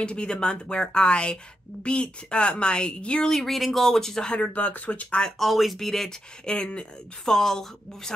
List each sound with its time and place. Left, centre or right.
0.0 s a woman's voice: left
3.3 s speech: centre
4.5 s speech: left
5.4 s speech: centre
6.0 s a woman's voice: left
7.2 s speech: centre